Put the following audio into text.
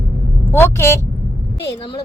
Okay, നമ്മൾ.